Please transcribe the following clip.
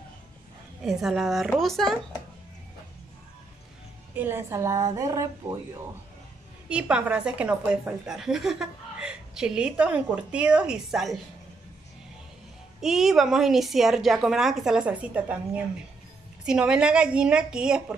Ensalada rusa. Y la ensalada de repollo. Y pan francés que no puede faltar. Chilitos encurtidos y sal. Y vamos a iniciar ya a comer. Ah, aquí está la salsita también. Si no ven la gallina aquí es porque